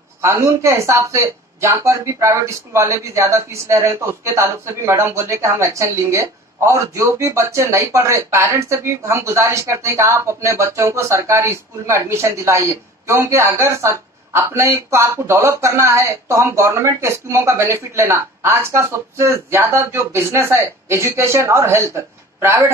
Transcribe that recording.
कानून के हिसाब से जहाँ पर भी प्राइवेट स्कूल वाले भी ज्यादा फीस ले रहे हैं तो उसके ताल्लुक से भी मैडम बोले कि हम एक्शन लेंगे। और जो भी बच्चे नहीं पढ़ रहे, पेरेंट्स से भी हम गुजारिश करते हैं कि आप अपने बच्चों को सरकारी स्कूल में एडमिशन दिलाइए, क्योंकि अगर अपने को आपको डेवलप करना है तो हम गवर्नमेंट के स्कीमों का बेनिफिट लेना। आज का सबसे ज्यादा जो बिजनेस है एजुकेशन और हेल्थ, प्राइवेट।